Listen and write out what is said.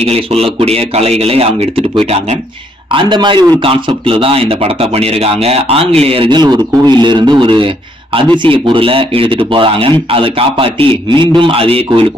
சொல்லக்கூடிய கலைகளை அவங்க எடுத்துட்டு போயிட்டாங்க. அந்த மாதிரி ஒரு கான்செப்ட்ல தான் இந்த படத்தை பண்ணியிருக்காங்க. ஆங்கிலேயர்கள் ஒரு கோவிலிருந்து ஒரு அதிசய பொருளை எடுத்துட்டு போறாங்க. அதை காப்பாத்தி மீண்டும் அதே கோயிலுக்கு.